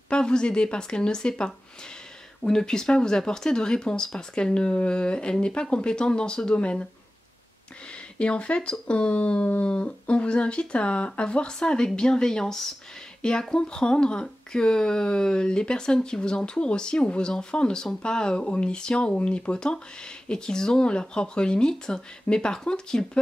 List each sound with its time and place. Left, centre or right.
0.1 s speech: left
8.2 s speech: left